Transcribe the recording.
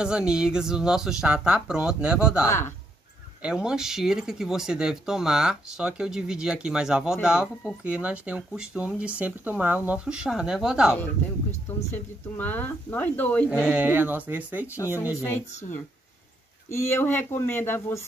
Minhas amigas, o nosso chá tá pronto, né, Vó Dalva? Tá. É uma xícara que você deve tomar, só que eu dividi aqui mais a Vó Dalva, porque nós temos o costume de sempre tomar o nosso chá, né, Vó Dalva? É, eu tenho o costume sempre de tomar nós dois, né? É, a nossa receitinha, nossa minha gente. Receitinha. E eu recomendo a